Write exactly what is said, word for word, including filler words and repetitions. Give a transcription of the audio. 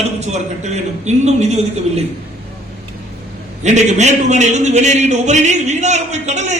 தடுப்புச் சுவர் கட்ட வேண்டும். இன்னும் நிதி ஒதுக்கவில்லை. இன்றைக்கு மேட்டூர் அணையிலிருந்து வெளியேறுகின்ற உபரி நீர் வீணாக போய் கடலில்.